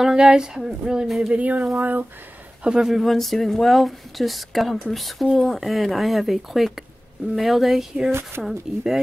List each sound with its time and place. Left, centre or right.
0.0 s speech: centre
1.3 s speech: right
2.6 s speech: centre
2.9 s speech: centre
8.1 s speech: right
8.5 s speech: centre